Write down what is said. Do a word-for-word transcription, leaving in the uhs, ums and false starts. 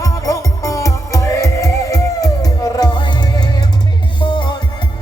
ลงไป รอยยิ้มมีมนต์